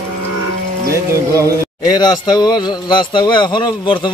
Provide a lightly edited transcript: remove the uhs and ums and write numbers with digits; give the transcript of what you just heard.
এই রাস্তাগো এখনো বর্তমান।